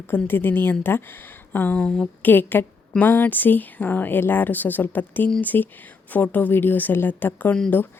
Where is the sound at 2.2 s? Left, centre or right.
Left.